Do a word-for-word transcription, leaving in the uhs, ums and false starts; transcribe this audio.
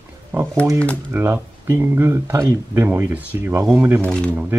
まあ、こういうラッピングタイでもいいですし、輪ゴムでもいいので、